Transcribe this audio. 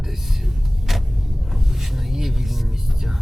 Десь обычно є вільні місця.